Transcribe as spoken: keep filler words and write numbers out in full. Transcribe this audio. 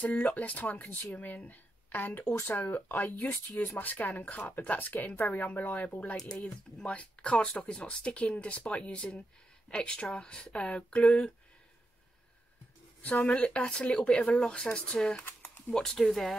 It's a lot less time consuming, and also I used to use my ScanNCut, but that's getting very unreliable lately. My cardstock is not sticking despite using extra uh, glue. So I'm a, at a little bit of a loss as to what to do there.